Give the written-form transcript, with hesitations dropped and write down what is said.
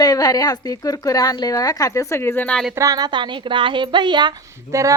लय भारी हसती. कुरकुरे आणलंय बघा, खाते सगळेजण आलेत रानात आणि इकडं आहे भैया. तर.